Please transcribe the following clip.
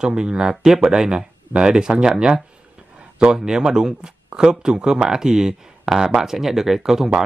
Cho mình là tiếp ở đây này. Đấy, để xác nhận nhé. Rồi nếu mà đúng khớp trùng khớp mã thì bạn sẽ nhận được cái câu thông báo.